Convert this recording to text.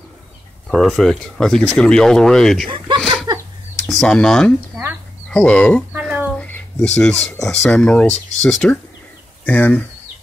Perfect. I think it's going to be all the rage. Samnang. Yeah. Hello. Hello. This is Sam Norrell's sister, and